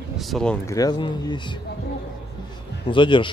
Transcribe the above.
Салон грязный есть. Ну, задир.